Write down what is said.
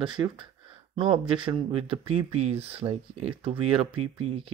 The shift. No objection with the PPEs, like to wear a PPE.